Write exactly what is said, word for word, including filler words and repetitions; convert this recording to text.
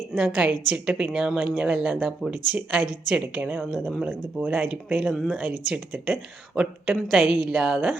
ഞാൻ കഴിച്ചിട്ട് പിന്നെ ആ മഞ്ഞളെല്ലാം എന്താ പൊടിച്ച് അരിച്ചെടുക്കണേ. ഒന്ന് നമ്മൾ ഇതുപോലെ അരിപ്പയിലൊന്ന് അരിച്ചെടുത്തിട്ട് ഒട്ടും തരിയില്ലാതെ.